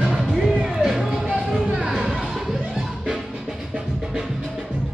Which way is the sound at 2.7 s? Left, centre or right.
Centre.